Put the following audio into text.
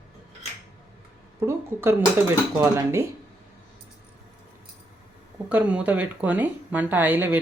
ఇప్పుడు కుక్కర్ మూత పెట్టుకోవాలండి. కుక్కర్ మూత పెట్టుకొని మంట హైలో.